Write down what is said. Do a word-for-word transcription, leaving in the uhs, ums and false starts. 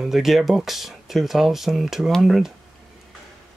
The gearbox, two thousand two hundred.